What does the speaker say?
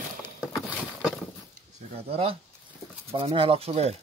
Segad ära, panen ühe laksu veel.